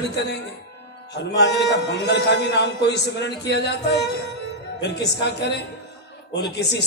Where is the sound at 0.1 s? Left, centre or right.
Left.